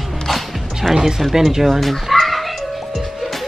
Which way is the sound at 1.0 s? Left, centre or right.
Centre.